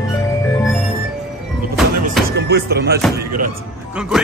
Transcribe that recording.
Ну, пацаны, вы слишком быстро начали играть.